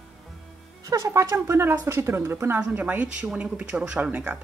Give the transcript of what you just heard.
Și așa facem până la sfârșitul rândului, până ajungem aici și unim cu picioruș alunecat.